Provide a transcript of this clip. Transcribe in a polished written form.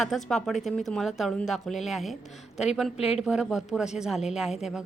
आताच पापड इथे मी तुम्हाला तळून दाखवलेले आहेत, तरी पण प्लेटभर भरपूर असे झालेले आहेत. हे बघा.